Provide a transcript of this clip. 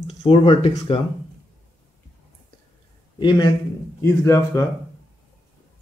Four vertex का ये match इस ग्राफ का।